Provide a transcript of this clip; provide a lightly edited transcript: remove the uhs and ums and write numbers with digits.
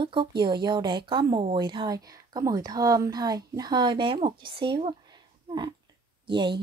Nước cốt dừa vô để có mùi thôi, có mùi thơm thôi, nó hơi béo một chút xíu. Vậy.